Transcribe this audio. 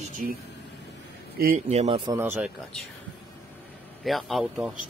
Jeździ i nie ma co narzekać. Ja auto.